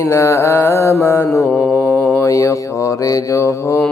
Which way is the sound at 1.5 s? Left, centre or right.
Left.